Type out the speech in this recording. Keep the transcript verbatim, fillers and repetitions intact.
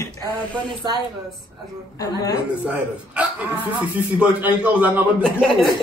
Äh, Buenos Aires. Also Buenos Aires. Ah, Sissi, Sissi wollte ich eigentlich auch sagen, aber du bist gut.